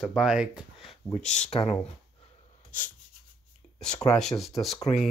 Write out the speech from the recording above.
The bike, which kind of scratches the screen.